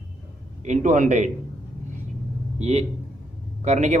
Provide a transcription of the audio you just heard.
Into 100। ये करने के।